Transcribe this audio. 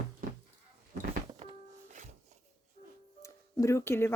Брюки.